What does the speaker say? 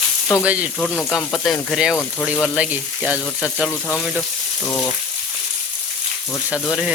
તો ગઈ ઢોરનું કામ પતાવીને ઘરે આવ્યો ને થોડી વાર લાગી ત્યાં જ વરસાદ ચાલુ થવા માંડ્યો. તો વરસાદ વરસે.